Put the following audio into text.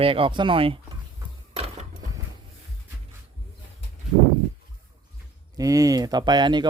หวกออกซะหน่อย นี่ต่อไปอันนี้ก็